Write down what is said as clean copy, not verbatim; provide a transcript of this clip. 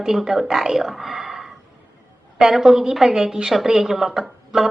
Din daw tayo. Pero kung hindi pa ready, syempre yan yung mga